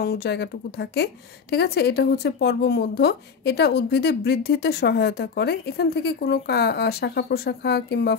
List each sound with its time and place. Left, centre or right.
0.0 s a woman's voice: left